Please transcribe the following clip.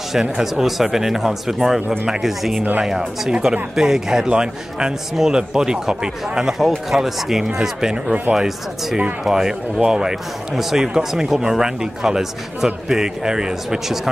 Has also been enhanced with more of a magazine layout. So you've got a big headline and smaller body copy, and the whole color scheme has been revised too by Huawei. And so you've got something called Morandi colors for big areas, which is kind